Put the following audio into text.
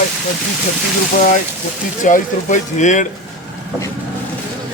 35, 36 रुपये, 36, 40 रुपये झेड.